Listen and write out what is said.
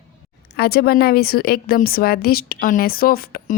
આજે બનાવીશું એકદમ સ્વાદિષ્ટ અને સોફ્ટ.